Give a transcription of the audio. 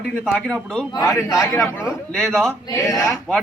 వాటిని తాకినప్పుడు లేదా.